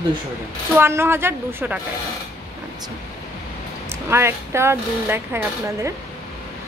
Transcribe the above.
200 টাকা। 54,200 টাকা এটা। আচ্ছা, আর একটা দুল দেখায় আপনাদের।